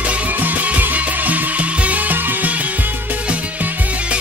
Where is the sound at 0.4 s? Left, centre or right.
Right.